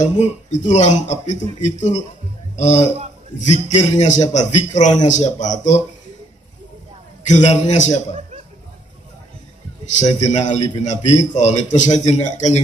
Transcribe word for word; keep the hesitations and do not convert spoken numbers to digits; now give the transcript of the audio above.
Itu lam itu itu uh, zikirnya siapa, zikronya siapa, atau gelarnya siapa? Sayyidina Ali bin Abi Thalib. Terus Sayyidina Kanjeng.